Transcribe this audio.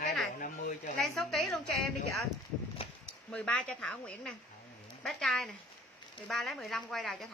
Cái này 50 cho lên số ký luôn cho em đi chị ơi. 13 cho Thảo Nguyễn nè. Bé trai nè. 13 lấy 15 quay đầu cho Thảo.